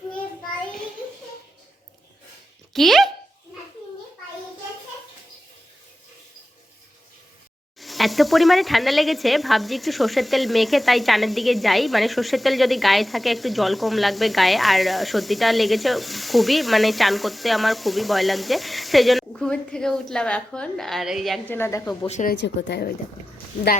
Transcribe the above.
কি এত পরিমাণে ঠান্ডা লেগেছে, ভাবছি একটু সর্ষের তেল মেখে তাই চানের দিকে যাই। মানে সর্ষের তেল যদি গায়ে থাকে একটু জল কম লাগবে গায়ে। আর সর্দিটা লেগেছে খুবই, মানে চান করতে আমার খুবই ভয় লাগছে, সেই জন্য ঘুমের থেকে উঠলাম এখন। আর এই একজনা দেখো বসে রয়েছে কোথায়, ওই দেখো।